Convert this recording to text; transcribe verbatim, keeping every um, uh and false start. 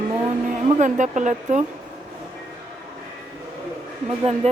Maganda pala to. Maganda.